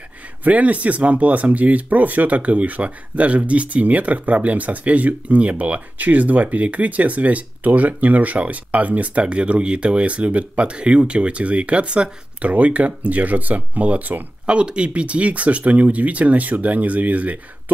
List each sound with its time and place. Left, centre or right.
0.4 s speech: right
14.4 s speech: right